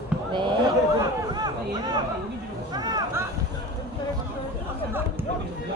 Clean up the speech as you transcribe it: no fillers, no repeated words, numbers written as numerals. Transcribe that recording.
네.